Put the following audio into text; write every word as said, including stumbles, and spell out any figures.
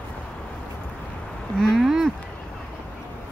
อืม